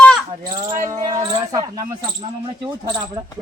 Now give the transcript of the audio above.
અરે, સપનામાં સપનામાં હમણાં કેવું થત આપણે.